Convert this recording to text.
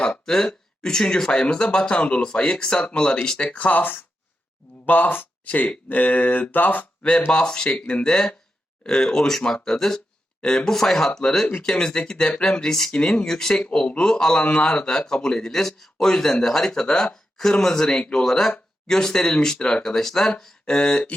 Hattı. Üçüncü fayımız da Batı Anadolu fayı. Kısaltmaları işte KAF, BAF, DAF ve BAF şeklinde oluşmaktadır. Bu fay hatları ülkemizdeki deprem riskinin yüksek olduğu alanlarda kabul edilir. O yüzden de haritada kırmızı renkli olarak gösterilmiştir arkadaşlar.